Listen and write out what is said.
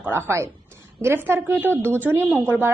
করা হয়। গ্রেফতারকৃত দুজনই মঙ্গলবার।